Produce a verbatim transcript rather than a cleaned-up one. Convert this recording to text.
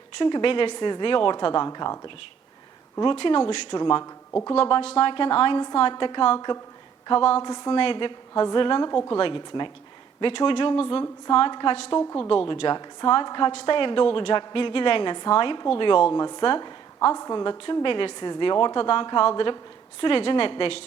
Çünkü belirsizliği ortadan kaldırır. Rutin oluşturmak, okula başlarken aynı saatte kalkıp kahvaltısını edip hazırlanıp okula gitmek ve çocuğumuzun saat kaçta okulda olacak, saat kaçta evde olacak bilgilerine sahip oluyor olması aslında tüm belirsizliği ortadan kaldırıp süreci netleştiriyor.